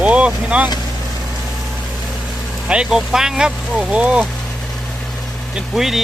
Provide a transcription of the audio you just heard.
โอ้พี่น้อง ไถกบฟางครับ โอ้โห เป็นปุ๋ยดี